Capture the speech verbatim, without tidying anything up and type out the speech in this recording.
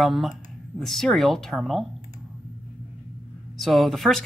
From the serial terminal. So the first